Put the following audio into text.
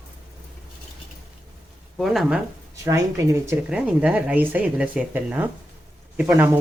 இப்போ நம்ம ஸ்ட்ரைன் பண்ணி வச்சுருக்கிற இந்த ரைஸை இதில் சேர்த்துடலாம். இப்போ நம்ம